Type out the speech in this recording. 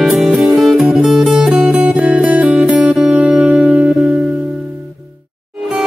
(no speech)